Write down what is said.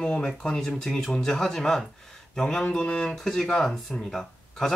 메커니즘 등이 존재하지만 영향도는 크지가 않습니다.